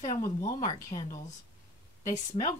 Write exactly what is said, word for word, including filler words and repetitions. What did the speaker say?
Found with Walmart candles, they smell